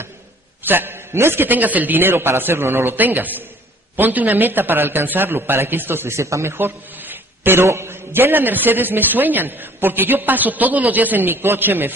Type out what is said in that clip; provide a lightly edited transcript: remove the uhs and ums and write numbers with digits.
O sea, no es que tengas el dinero para hacerlo o no lo tengas. Ponte una meta para alcanzarlo, para que esto se sepa mejor. Pero ya en la Mercedes me sueñan, porque yo paso todos los días en mi coche, me